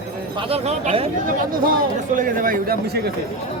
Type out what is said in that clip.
বাজার খাওয়া চলে গেছে ভাই, ওটা মিশে গেছে।